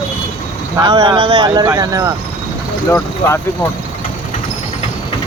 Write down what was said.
ನಾವೆಲ್ಲದ ಎಲ್ಲರಿಗೂ ಧನ್ಯವಾದ. ನೋಡ್ರಿ, ಟ್ರಾಫಿಕ್ ನೋಡ್ರಿ.